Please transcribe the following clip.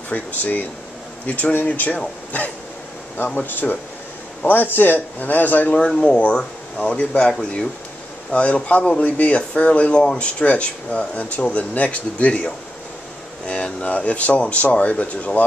Frequency, and you tune in your channel. Not much to it. Well, that's it, and as I learn more, I'll get back with you. It'll probably be a fairly long stretch until the next video. And if so, I'm sorry, but there's a lot.